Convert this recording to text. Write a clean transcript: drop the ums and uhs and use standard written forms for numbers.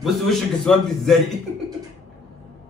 بص وشك أسود إزاي.